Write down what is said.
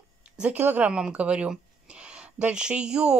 За килограмм вам говорю. Дальше.